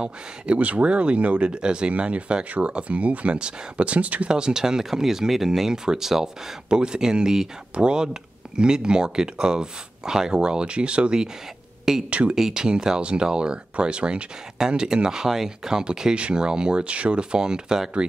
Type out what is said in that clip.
It was rarely noted as a manufacturer of movements, but since 2010, the company has made a name for itself, both in the broad mid-market of high horology, so the $8,000 to $18,000 price range, and in the high complication realm where its Chaux-de-Fonds factory